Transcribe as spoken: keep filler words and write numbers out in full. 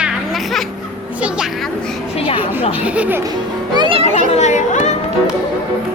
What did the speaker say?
ามนะคะสยาม สยามเหรอ ทำอะไรอ่ะ